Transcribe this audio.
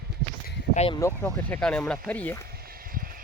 કાયમ નોખ નોખે ઠેકાણે હમણાં ફરીએ.